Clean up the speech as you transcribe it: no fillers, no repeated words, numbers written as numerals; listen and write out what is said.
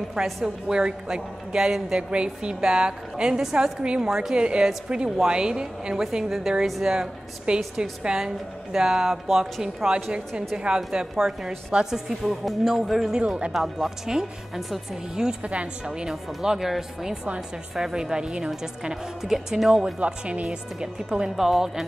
Impressive. We're getting the great feedback. And the South Korean market is pretty wide, and we think that there is a space to expand the blockchain project and to have the partners. Lots of people who know very little about blockchain, and so it's a huge potential, for bloggers, for influencers, for everybody, just kind of to get to know what blockchain is, to get people involved. And